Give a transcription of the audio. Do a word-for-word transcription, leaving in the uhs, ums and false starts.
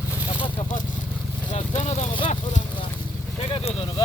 Kapat kapat. Bıraksan adamı bak ulan be. Tek atıyordu onu be.